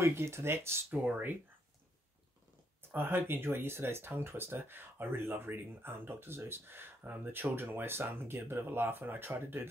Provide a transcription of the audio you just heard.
We get to that story. I hope you enjoyed yesterday's tongue twister. I really love reading Dr. Seuss. The children always get a bit of a laugh when I try to do